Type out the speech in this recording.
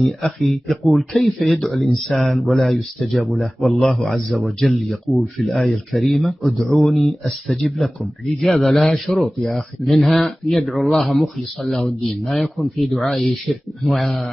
أخي يقول: كيف يدعو الإنسان ولا يستجاب له، والله عز وجل يقول في الآية الكريمة: ادعوني أستجب لكم؟ الإجابة لها شروط يا أخي، منها يدعو الله مخلصا له الدين، ما يكون في دعائه شرك.